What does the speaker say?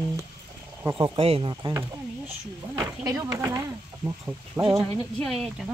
Có cái nó cái này. Cái lúc mà có lấy à? Mất khẩu lấy không?